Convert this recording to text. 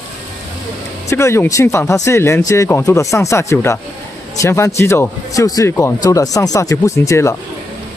这个永庆坊它是连接广州的上下九的，前方直走就是广州的上下九步行街了。